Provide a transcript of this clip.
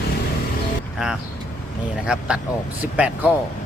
นี่นะครับตัดออก 18 ข้อ